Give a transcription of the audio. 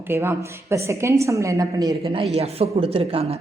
ஓகேவா? இப்போ செகண்ட் சம்மில் என்ன பண்ணியிருக்குன்னா எஃப் கொடுத்துருக்காங்க.